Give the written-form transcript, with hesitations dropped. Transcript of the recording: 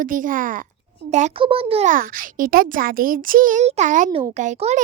দীঘা। দেখো বন্ধুরা, এটা যাদের ঝিল তারা নৌকায় করে।